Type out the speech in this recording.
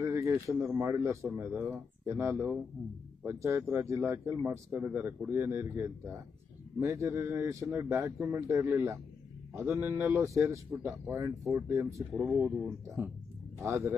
Irrigation ಮಾಡಿಲ್ಲ ಸ್ವಾಮಿ, ಅದು canal panchayat Raj ಇಲಾಖೆಯಲ್ಲಿ ಮಾಡಿಸ್ಕೊಂಡಿದ್ದಾರೆ ಕುಡಿಯೋ ನೀರಿಗೆ ಅಂತ. Major irrigation document ಇರಲಿಲ್ಲ, ಅದನ್ನೆಲ್ಲೋ ಸೇರಿಸ್ಬಿಟ್ಟ 0.4 TMC ಕೊಡಬಹುದು ಅಂತ. ಆದರೆ.